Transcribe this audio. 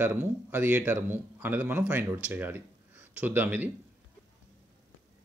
Term, అది ఏ term అనేది మనం ఫైండ్ అవుట్ చేయాలి. చూద్దాం ఇది.